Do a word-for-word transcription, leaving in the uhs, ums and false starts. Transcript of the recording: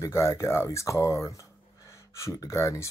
The guy get out of his car and shoot the guy in his